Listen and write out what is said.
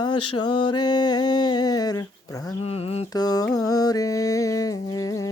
হাসরের প্রান্তরে।